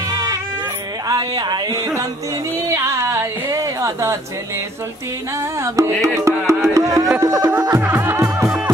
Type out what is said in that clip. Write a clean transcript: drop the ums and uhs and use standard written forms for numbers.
आए आए दन्तिनी आए अध्यक्षले सोल्टिना भेटाए।